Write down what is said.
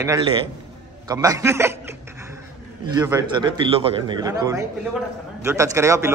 Final day, come back. ये fight चल रही है पिल्लो पकड़ने के लिए, कौन जो टच करेगा पिल्लो।